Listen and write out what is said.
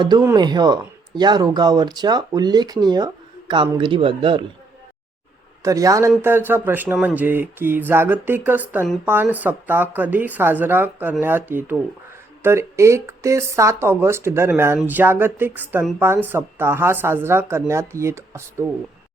मधुमेह या रोगावरच्या उल्लेखनीय कामगिरीबद्दल. तर यानंतरचा प्रश्न म्हणजे की जागतिक स्तनपान सप्ताह कधी साजरा करण्यात येतो? तर 1 ते 7 ऑगस्ट दरम्यान जागतिक स्तनपान सप्ताह हा साजरा करण्यात येत असतो.